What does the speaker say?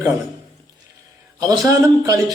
ആണ്. അവസാനം കളിച്ച.